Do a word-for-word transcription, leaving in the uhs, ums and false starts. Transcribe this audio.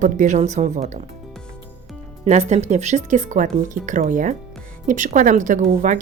Pod bieżącą wodą. Następnie wszystkie składniki kroję. Nie przykładam do tego uwagi.